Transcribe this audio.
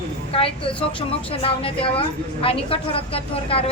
काय तो सोक्षमोक्ष लावण्यात यावा आणि कठोरात कठोर कारवाई.